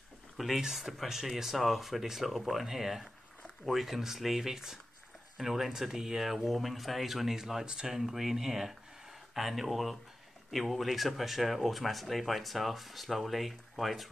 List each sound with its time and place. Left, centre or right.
0.6 s speech: centre
7.6 s speech: centre
8.0 s speech: centre